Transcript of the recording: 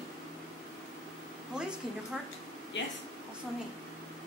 Please, can you hurt? Yes. Also me.